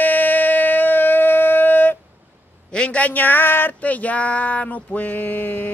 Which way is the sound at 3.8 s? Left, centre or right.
Left.